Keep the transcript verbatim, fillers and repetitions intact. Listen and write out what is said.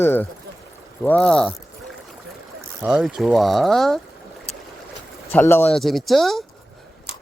좋아. 아이, 좋아. 잘 나와요. 재밌죠?